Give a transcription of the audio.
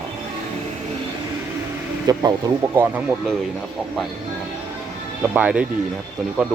จะเป่าทะลุอุปกรณ์ทั้งหมดเลยนะครับ ออกไปนะครับ ระบายได้ดีนะครับ ตัวนี้ก็